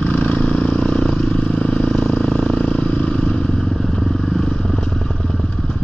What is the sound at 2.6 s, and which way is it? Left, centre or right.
Vehicle, left.